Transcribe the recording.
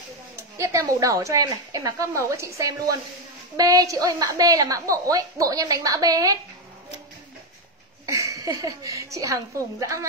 Tiếp theo màu đỏ cho em này, em mặc các màu các chị xem luôn. B chị ơi, mã B là mã bộ ấy, bộ em đánh mã B hết. Chị Hằng Phùng dã man.